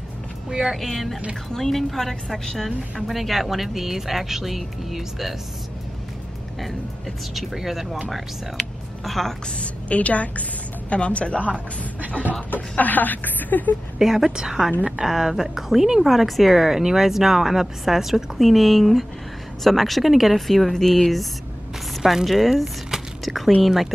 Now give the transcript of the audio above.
We are in the cleaning product section. I'm gonna get one of these. I actually use this and it's cheaper here than Walmart, so. Ajax, Ajax. My mom says Ajax. Ajax. Ajax. They have a ton of cleaning products here, and you guys know I'm obsessed with cleaning. So I'm actually gonna get a few of these sponges to clean like the